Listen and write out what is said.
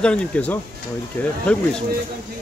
사장님께서 이렇게 팔고 계십니다.